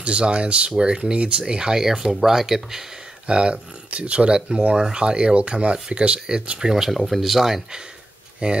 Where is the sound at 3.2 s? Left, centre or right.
Right.